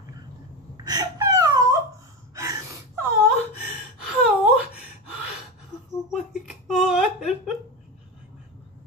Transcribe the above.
Ow! Oh, oh, oh my God.